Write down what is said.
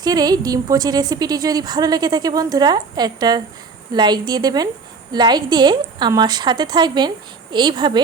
আজকের এই ডিম পোচের রেসিপিটি যদি ভালো লেগে থাকে বন্ধুরা, একটা লাইক দিয়ে দেবেন। লাইক দিয়ে আমার সাথে থাকবেন। এইভাবে।